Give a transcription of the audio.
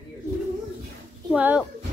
Well.